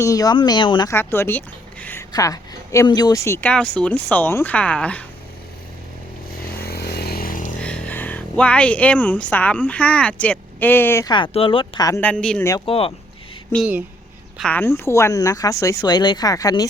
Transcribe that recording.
มีย้อมแมวนะคะ ตัวนี้ ค่ะ MU 4902ค่ะ YM 357A ค่ะ ตัวรถผานดันดินแล้วก็ มี ผานพวนนะคะ สวยๆเลยค่ะ คันนี้